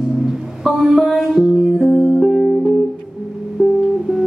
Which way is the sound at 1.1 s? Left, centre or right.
Centre.